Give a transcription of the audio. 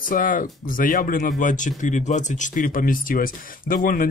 Заявлено 24, 24 поместилось. Довольно.